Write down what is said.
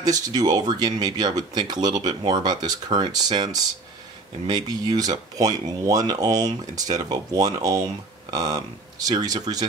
This to do over again, maybe I would think a little bit more about this current sense and maybe use a 0.1 ohm instead of a 1 ohm series of resistance.